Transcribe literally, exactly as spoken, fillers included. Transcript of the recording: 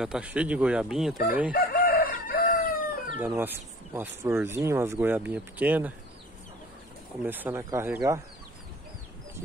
Já tá cheio de goiabinha também. Dando umas, umas florzinhas, umas goiabinhas pequenas. Começando a carregar.